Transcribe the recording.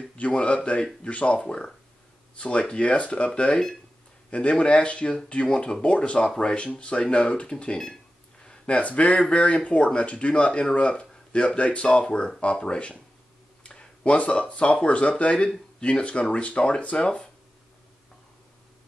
Do you want to update your software? Select yes to update, and then when it asks you, do you want to abort this operation, say no to continue. Now it's very, very important that you do not interrupt the update software operation. Once the software is updated, the unit's going to restart itself.